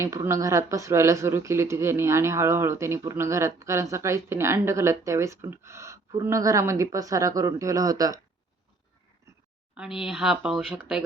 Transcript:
पूर्ण घरात पसरवायला सुरू केली होती त्यांनी आणि हळूहळू त्यांनी पूर्ण घरात, कारण सकाळीच त्यांनी अंड खाल्लं त्यावेळेस पण पूर्ण घरामध्ये पसारा करून ठेवला होता. आणि हा पाहू शकताय.